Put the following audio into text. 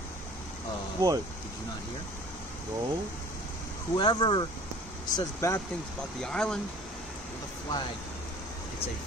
What? Did you not hear? No. Whoever says bad things about the island or the flag, it's a